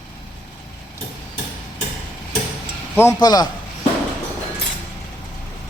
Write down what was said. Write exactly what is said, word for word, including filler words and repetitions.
Pompala.